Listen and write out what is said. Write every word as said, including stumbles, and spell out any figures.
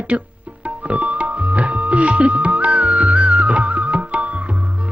പറ്റൂ.